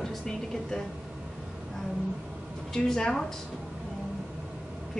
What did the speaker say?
Just need to get the dews out and